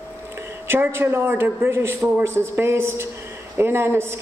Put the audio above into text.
Churchill ordered British forces based in